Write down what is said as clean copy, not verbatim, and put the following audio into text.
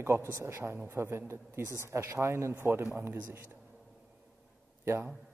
Gotteserscheinung verwendet, dieses Erscheinen vor dem Angesicht. Ja.